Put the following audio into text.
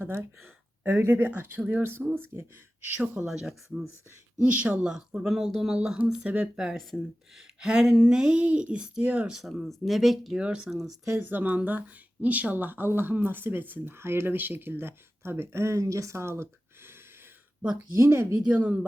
Kadar öyle bir açılıyorsunuz ki şok olacaksınız. İnşallah kurban olduğum Allah'ım sebep versin. Her ne istiyorsanız, ne bekliyorsanız tez zamanda inşallah Allah'ım nasip etsin hayırlı bir şekilde. Tabii önce sağlık. Bak yine videonun